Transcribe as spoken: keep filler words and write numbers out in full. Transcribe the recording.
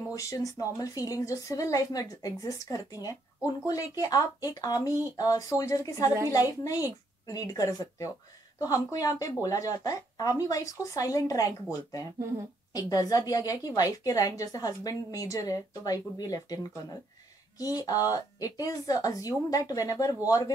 Emotions, normal feelings जो civil life में exist करती हैं, उनको लेके आप एक आर्मी सोल्जर के साथ अपनी लाइफ नहीं लीड कर सकते हो। तो हमको यहाँ पे बोला जाता है, आर्मी वाइफ्स को साइलेंट रैंक बोलते हैं। एक दर्जा दिया गया कि वाइफ के रैंक, जैसे हस्बैंड मेजर है तो wife would be lieutenant colonel, कि it is assumed that whenever war will